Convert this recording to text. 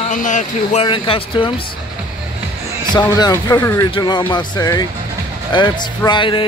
Actually wearing costumes. Some of them very original, I must say. It's Friday.